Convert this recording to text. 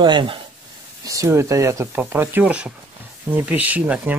Все это я тут попротер, чтобы ни песчинок, ни.